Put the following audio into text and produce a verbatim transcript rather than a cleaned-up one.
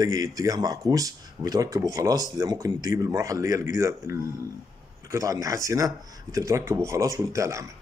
اتجاه معكوس وبتركب وخلاص. ده ممكن تجيب المراحل اللي هي الجديدة، القطعة النحاس هنا انت بتركب وخلاص وانتهى العمل.